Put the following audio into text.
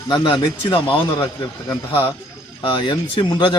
ನನ್ನ ನೆಚ್ಚಿನ ಮಾವನರಾಗಿರ್ತಕ್ಕಂತಹ MC Muniraj.